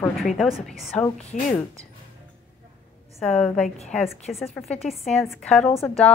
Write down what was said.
For a tree. Those would be so cute. So like has kisses for 50 cents, cuddles $1.